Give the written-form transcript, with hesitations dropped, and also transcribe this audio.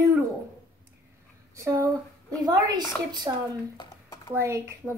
Noodle. So we've already skipped some, like.